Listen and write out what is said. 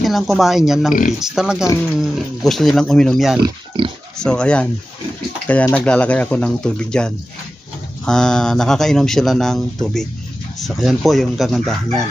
Nilang kumain yan ng feeds, talagang gusto nilang uminom yan. So ayan, kaya naglalagay ako ng tubig dyan. Nakakainom sila ng tubig. So ayan po yung kagandahan yan.